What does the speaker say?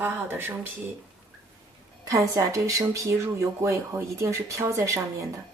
好的生皮，看一下这个生皮入油锅以后，一定是飘在上面的。